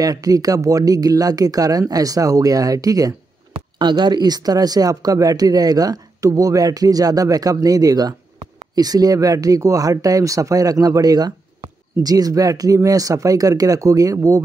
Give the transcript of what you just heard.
Battery का body गिल्ला के कारण ऐसा हो गया है, ठीक है। अगर इस तरह से आपका बैटरी रहेगा तो वो बैटरी ज़्यादा बैकअप नहीं देगा, इसलिए बैटरी को हर टाइम सफाई रखना पड़ेगा। जिस बैटरी में सफाई करके रखोगे वो।